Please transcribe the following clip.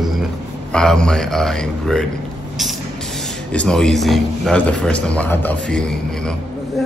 I have my eye red. It's not easy. That's the first time I had that feeling, you know.